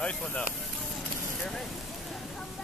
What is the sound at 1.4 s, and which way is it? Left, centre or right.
Speech, centre.